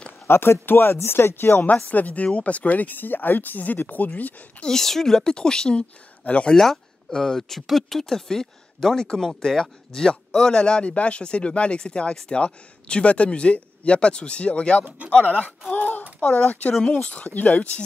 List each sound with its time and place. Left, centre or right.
0.3 s speech: left
1.9 s speech: left
4.6 s speech: centre
6.5 s speech: centre; by 16.0 s left
16.2 s speech: left
16.7 s speech: centre
17.0 s speech: left